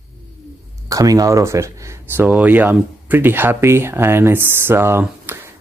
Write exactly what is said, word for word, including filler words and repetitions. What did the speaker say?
coming out of it. So yeah, I'm pretty happy, and it's uh,